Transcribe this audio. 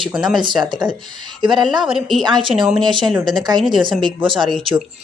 മത്സരാർത്ഥികൾ. ഇവരെല്ലാവരും ഈ ആഴ്ച നോമിനേഷനിലുണ്ടെന്ന് കഴിഞ്ഞ ദിവസം ബിഗ് ബോസ് അറിയിച്ചു.